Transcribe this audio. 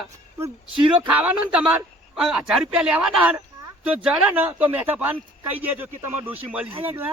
શીરો ખાવાનો ને તમાર 1000 રૂપિયા લેવાના ને, તો જડે ને તો મેઠા પાન કહી દેજો કે તમારે ડોશી મળી જશે. અરે.